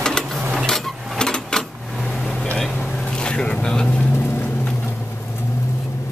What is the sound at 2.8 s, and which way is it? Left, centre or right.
Vehicle, centre.